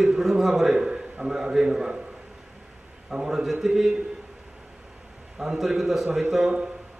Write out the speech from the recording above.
ଦୃଢ଼ ଭାବରେ ଆମେ ଆଗେଇ ନେବା। ଆମର ଯେତିକି ଆନ୍ତରିକତା ସହିତ।